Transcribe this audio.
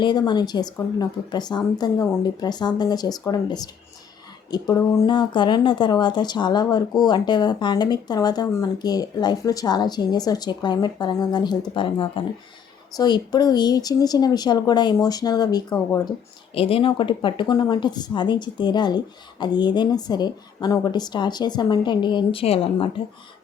లేదో మనం చేసుకుంటున్నప్పుడు ప్రశాంతంగా ఉండి ప్రశాంతంగా చేసుకోవడం బెస్ట్. ఇప్పుడు ఉన్న కరోనా తర్వాత చాలా వరకు, అంటే పాండమిక్ తర్వాత మనకి లైఫ్లో చాలా చేంజెస్ వచ్చాయి, క్లైమేట్ పరంగా కానీ హెల్త్ పరంగా కానీ. సో ఇప్పుడు ఈ చిన్న చిన్న విషయాలు కూడా ఎమోషనల్గా వీక్ అవ్వకూడదు. ఏదైనా ఒకటి పట్టుకున్నామంటే అది సాధించి తీరాలి. అది ఏదైనా సరే మనం ఒకటి స్టార్ట్ చేసామంటే అండి ఎండ్ చేయాలన్నమాట.